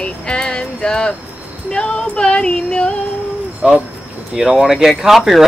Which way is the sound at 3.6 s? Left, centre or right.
Centre.